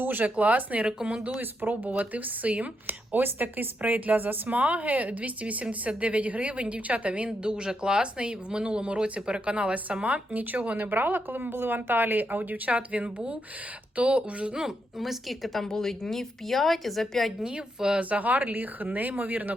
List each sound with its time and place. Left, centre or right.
0.0 s speech: right
0.9 s a woman's voice: centre
1.4 s speech: right
1.9 s speech: right
7.3 s speech: centre
14.5 s a woman's voice: centre
17.4 s a woman's voice: centre
18.1 s speech: right